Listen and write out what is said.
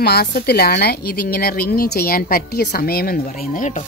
മാസത്തിലാണ് ഇതിങ്ങനെ റിങ് ചെയ്യാൻ പറ്റിയ സമയമെന്ന് പറയുന്നത് കേട്ടോ.